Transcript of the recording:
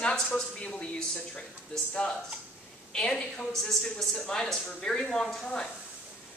Not supposed to be able to use citrate. This does. And it coexisted with Cit minus for a very long time.